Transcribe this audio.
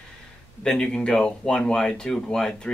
Then you can go 1 wide, 2 wide, 3